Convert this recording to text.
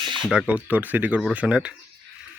ঢাকা উত্তর সিটি কর্পোরেশনের।